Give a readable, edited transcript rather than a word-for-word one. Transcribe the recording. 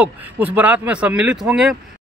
उस बारात में सम्मिलित होंगे।